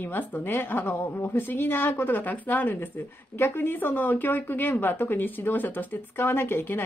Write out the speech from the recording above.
ますとね、もう不思議なことがたくさんあるんです。逆にその教育現場、特に指導者として使わなきゃいけない。